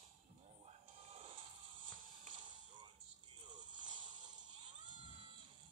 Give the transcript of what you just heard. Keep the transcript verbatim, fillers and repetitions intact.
No. You're unskilled.